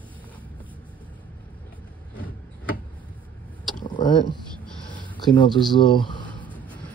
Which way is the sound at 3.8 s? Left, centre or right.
Centre.